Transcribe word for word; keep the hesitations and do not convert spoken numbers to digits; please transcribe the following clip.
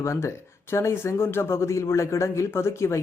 வந்து சென்னை செங்குன்றம் பகுதியில் உள்ள கிடங்கில் பதுக்கி.